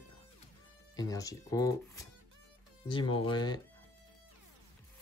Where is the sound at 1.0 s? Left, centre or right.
Centre.